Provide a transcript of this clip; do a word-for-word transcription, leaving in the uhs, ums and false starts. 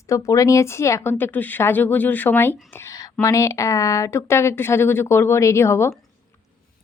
তো পরে নিয়েছি, এখন তো একটু সাজুগুজুর সময়, মানে টুকটাক একটু সাজুগুজু করবো, রেডি হব।